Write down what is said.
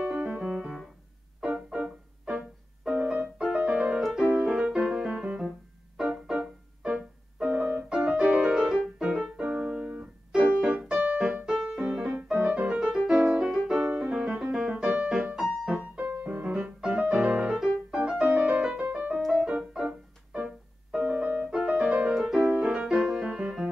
(no speech)